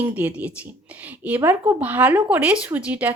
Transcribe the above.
দিয়ে দিয়েছি। এবার খুব ভালো করে সুজিটা।